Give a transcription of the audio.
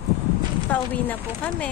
Pauwi na po kami.